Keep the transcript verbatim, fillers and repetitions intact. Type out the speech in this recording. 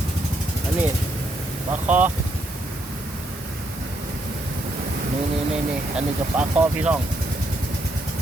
อันนี้ ปลาคอ นี่นี่นี่นี่อันนี้ก็ปลาคอพี่น้อง